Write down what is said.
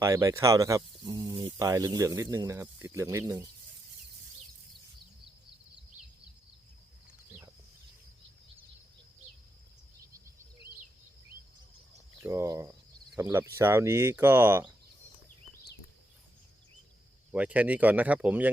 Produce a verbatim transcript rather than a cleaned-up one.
ปลายใบข้าวนะครับ มีปลายเหลืองๆนิดนึงนะครับ ติดเหลืองนิดนึง นะครับ ก็ สำหรับเช้านี้ก็ ไว้แค่นี้ก่อนนะครับผมยัง